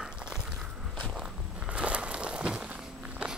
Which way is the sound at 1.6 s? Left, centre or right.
Right.